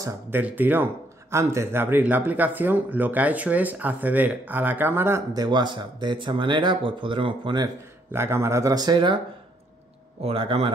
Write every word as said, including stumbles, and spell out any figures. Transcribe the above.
Del tirón, antes de abrir la aplicación, lo que ha hecho es acceder a la cámara de WhatsApp. De esta manera, pues podremos poner la cámara trasera o la cámara.